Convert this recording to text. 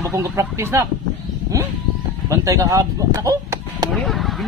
Bukong ka practice na. Bantay ka ab ako. Mario.